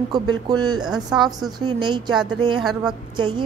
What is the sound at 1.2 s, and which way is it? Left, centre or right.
Speech, centre.